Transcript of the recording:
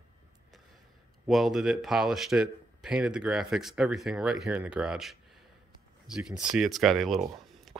Welded it, polished it, painted the graphics, everything right here in the garage. As you can see, it's got a little